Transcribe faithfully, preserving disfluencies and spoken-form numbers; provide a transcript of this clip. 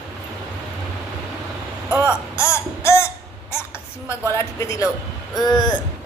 ও Simba গলা টিপে দিল।